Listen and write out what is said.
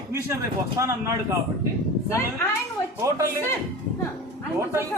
Technician రేపు వస్తానన్నాడు కాబట్టి sir, ఆయన వచ్చి టోటల్లీ సార్, ఆయన టోటల్.